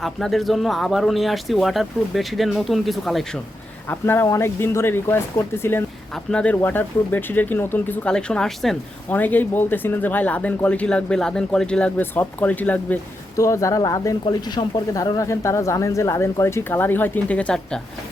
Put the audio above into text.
আপনাদের জন্য আবারও নিয়ে আসছি ওয়াটারপ্রুফ বেডশিটের নতুন কিছু কালেকশন। আপনারা অনেক দিন ধরে রিকোয়েস্ট করতেছিলেন আপনাদের ওয়াটারপ্রুফ বেডশিটের কি নতুন কিছু কালেকশন আসছেন। অনেকেই বলতেছিলেন যে ভাই লাদেন কোয়ালিটি লাগবে, লাদেন কোয়ালিটি লাগবে, সফট কোয়ালিটি লাগবে। তো যারা লাদেন কোয়ালিটি সম্পর্কে ধারণা রাখেন তারা জানেন যে লাদেন কোয়ালিটির কালারই হয় 3 থেকে 4টা।